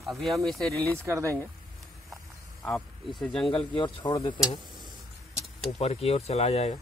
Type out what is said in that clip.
अभी हम इसे रिलीज़ कर देंगे। आप इसे जंगल की ओर छोड़ देते हैं, ऊपर की ओर चला जाएगा।